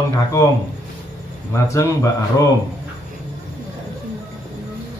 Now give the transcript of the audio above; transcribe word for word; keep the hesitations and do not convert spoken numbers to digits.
Kakung. Lajeng Mbak Arum.